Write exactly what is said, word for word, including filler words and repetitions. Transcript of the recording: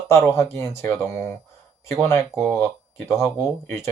따로 하기엔 제가 너무 피곤할 것 같기도 하고 일정.